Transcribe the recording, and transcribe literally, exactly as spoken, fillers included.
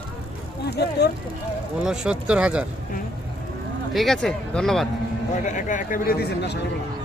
উনসত্তর হাজার। ঠিক আছে, ধন্যবাদ। একটা ভিডিও দিয়েছেন না সকালবেলা?